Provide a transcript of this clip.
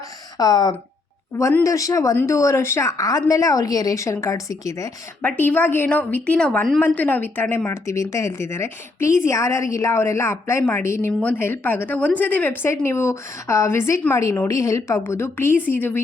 ಒಂದು ವರ್ಷ, 1.5 ವರ್ಷ ಆದಮೇಲೆ ಅವ್ರಿಗೆ ರೇಷನ್ ಕಾರ್ಡ್ ಸಿಕ್ಕಿದೆ. ಬಟ್ ಇವಾಗೇನೋ within one month ನಾವು ವಿತರಣೆ ಮಾಡ್ತೀವಿ ಅಂತ ಹೇಳ್ತಿದ್ದಾರೆ. ಪ್ಲೀಸ್, ಯಾರ್ಯಾರಿಗಿಲ್ಲ ಅವರೆಲ್ಲ ಅಪ್ಲೈ ಮಾಡಿ, ನಿಮ್ಗೊಂದು ಹೆಲ್ಪ್ ಆಗುತ್ತೆ. ಒಂದು ಸತಿ ವೆಬ್ಸೈಟ್ ನೀವು ವಿಸಿಟ್ ಮಾಡಿ ನೋಡಿ, ಹೆಲ್ಪ್ ಆಗ್ಬೋದು. ಪ್ಲೀಸ್ ಇದು.